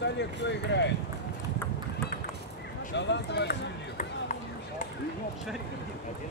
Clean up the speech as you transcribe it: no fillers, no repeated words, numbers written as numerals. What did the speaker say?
Столе кто играет? Талант Васильев.